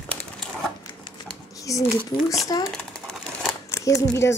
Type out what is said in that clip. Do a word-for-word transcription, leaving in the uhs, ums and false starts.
Hier sind die Booster. Hier sind wieder